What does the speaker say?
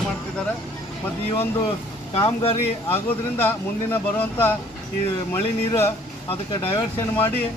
ಮಾಡ್ತಿದ್ದಾರೆ. ಮತ್ತು ಈ ಒಂದು ಕಾಮಗಾರಿ ಆಗೋದ್ರಿಂದ ಮುಂದಿನ ಬರುವಂಥ ಈ ಮಳೆ ನೀರು ಅದಕ್ಕೆ ಡೈವರ್ಷನ್ ಮಾಡಿ.